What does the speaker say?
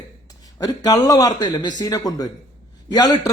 ഒരു കള്ള വാർത്തയല്ലേ മെസ്സിനെ കൊണ്ടുവരും. ഇയാൾ.